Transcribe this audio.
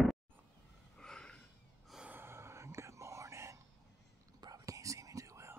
Good morning. Probably can't see me too well.